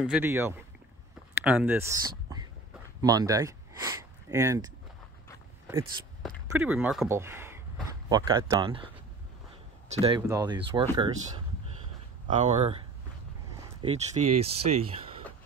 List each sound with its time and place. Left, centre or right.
0.0 s speech: centre
6.4 s speech: centre
10.0 s speech: centre
12.3 s speech: right
13.8 s speech: right